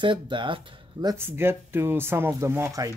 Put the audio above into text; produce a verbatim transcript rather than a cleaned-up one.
Said that, let's get to some of the mock I